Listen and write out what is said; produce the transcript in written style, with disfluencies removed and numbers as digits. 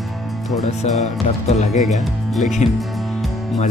थोड़ा सा डर तो लगेगा, लेकिन।